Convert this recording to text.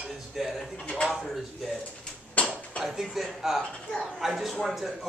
Is dead. I think the author is dead. I think that I just want to.